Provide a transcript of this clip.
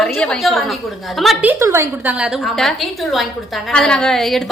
நிறைய வாங்கி கொடுங்க. அம்மா டீ தூள் வாங்கி கொடுத்தாங்களே, அதை விட்ட டீ தூள் வாங்கி கொடுத்தாங்க. அதை நாங்க எடுத்து.